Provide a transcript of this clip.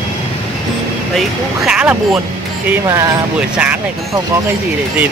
Thấy cũng khá là buồn khi mà buổi sáng này cũng không có cái gì để review.